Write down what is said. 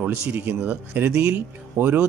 ഒളിച്ചിരിക്കുന്നത്. രതിയിൽ ഓരോ